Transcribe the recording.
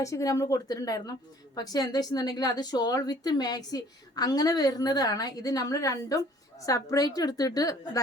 നമ്മൾ കൊടുത്തിട്ടുണ്ടായിരുന്നു. പക്ഷെ എന്താ വെച്ചിട്ടുണ്ടെങ്കിൽ അത് ഷോൾ വിത്ത് മാക്സി അങ്ങനെ വരുന്നതാണ്. ഇത് നമ്മൾ രണ്ടും സെപ്പറേറ്റ് എടുത്തിട്ട്.